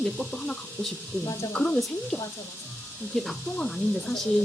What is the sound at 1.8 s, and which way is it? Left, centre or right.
A woman's voice, centre.